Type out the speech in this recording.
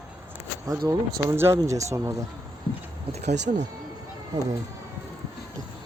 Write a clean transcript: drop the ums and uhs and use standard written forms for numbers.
Hadi oğlum, salıncağa bineceğiz sonra da. Hadi kaysana. Hadi oğlum. Gel.